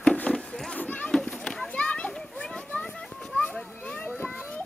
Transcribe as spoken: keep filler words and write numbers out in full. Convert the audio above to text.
Daddy,